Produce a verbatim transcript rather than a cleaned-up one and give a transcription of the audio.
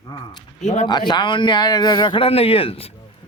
આ સાવણની આ રખડે ને એ જ.